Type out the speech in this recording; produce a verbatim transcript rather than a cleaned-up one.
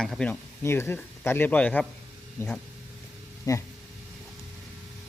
ครับพี่น้องนี่ก็คือตัดเรียบร้อยแล้วครับนี่ครับ เนี่ย